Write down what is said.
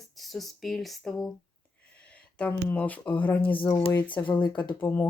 Суспільству. Там організовується велика допомога.